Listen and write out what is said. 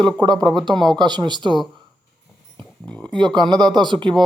కూడా ప్రభుత్వం అవకాశం ఇస్తూ ఈ యొక్క అన్నదాత సుఖీభవ.